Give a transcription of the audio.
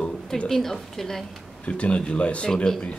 13th of July. 15th of July. So that'll be.